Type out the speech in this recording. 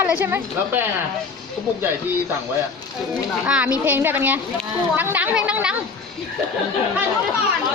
เลยใช่ไหม แล้วแป้งอ่ะกระปุกใหญ่ที่สั่งไว้อ่ะ มีเพลงด้วยเป็นไง ดังๆเพลงดัง ถ่ายรูปก่อน